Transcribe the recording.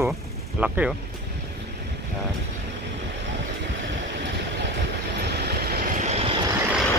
Oh, laki oh. Yan.